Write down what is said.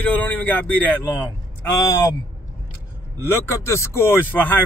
Video don't even gotta be that long. Look up the scores for High.